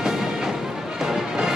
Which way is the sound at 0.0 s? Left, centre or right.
Centre.